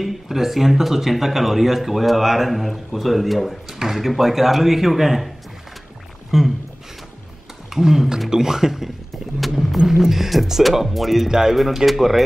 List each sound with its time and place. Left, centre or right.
0.0 s speech: centre
6.3 s speech: centre
7.7 s speech: centre
9.4 s speech: centre
9.8 s speech: centre
11.2 s speech: centre
11.5 s speech: centre